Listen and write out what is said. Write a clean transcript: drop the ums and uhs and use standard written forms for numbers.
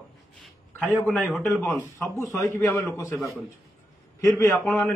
ଖାଇବାକୁ ନାହିଁ, ହୋଟେଲ ବନ୍ଦ, ସବୁ ସହିକି ବି ଆମେ ଲୋକ ସେବା କରିଛୁ। ଫିର ବି ଆପଣମାନେ।